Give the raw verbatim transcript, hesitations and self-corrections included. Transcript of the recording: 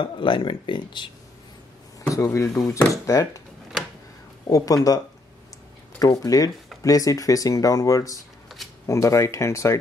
Alignment page. So we'll do just that. Open the top lid, place it facing downwards on the right hand side.